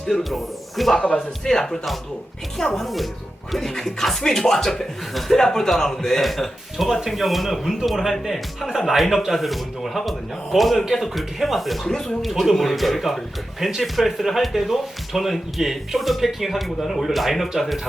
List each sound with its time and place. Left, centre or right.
0.1 s speech: centre
0.9 s speech: left
1.5 s a man's voice: centre
11.9 s a man's voice: centre
12.2 s speech: centre